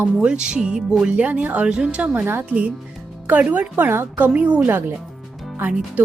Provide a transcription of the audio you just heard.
अमोलशी बोलल्याने अर्जुनच्या मनातील कडवटपणा कमी होऊ लागलाय आणि तो.